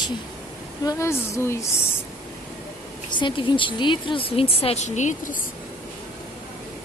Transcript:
Jesus. 120 litros, 27 litros.